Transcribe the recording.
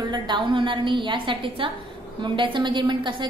Shoulder down होणार नाही यासाठीचा मुंड्याचं मेजरमेंट कसं.